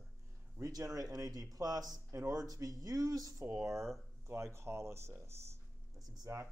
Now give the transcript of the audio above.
Regenerate NAD plus in order to be used for glycolysis. That's exactly.